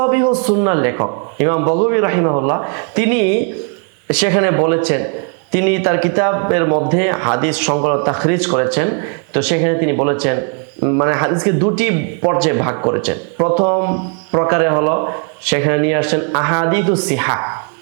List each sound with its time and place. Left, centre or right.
0.0 s a man's voice: right